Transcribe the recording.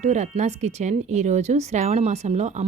To Ratna's kitchen. ఈరోజు శ్రావణ మాసంలో.